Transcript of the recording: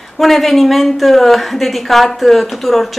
Un eveniment dedicat tuturor.